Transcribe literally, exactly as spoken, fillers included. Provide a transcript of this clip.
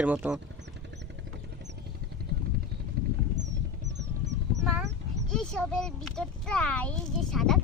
মতো। মা, এইসবের ভিতরটা এই যে সাদা।